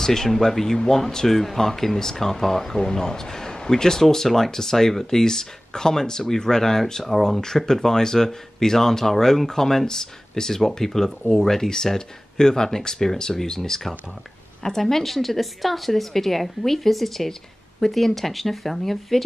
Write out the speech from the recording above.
Decision whether you want to park in this car park or not. We just also like to say that these comments that we've read out are on TripAdvisor. These aren't our own comments. This is what people have already said who have had an experience of using this car park. As I mentioned at the start of this video, we visited with the intention of filming a video.